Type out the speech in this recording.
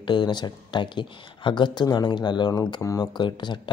ഇതിനെ സെറ്റാക്കി. അകത്തു നിന്നാണെങ്കിൽ നല്ലോണം ഗമ്മൊക്കെ ഇട്ട് സെറ്റാക്കി.